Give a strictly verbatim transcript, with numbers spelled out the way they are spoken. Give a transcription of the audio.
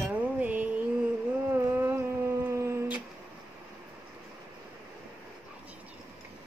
Going.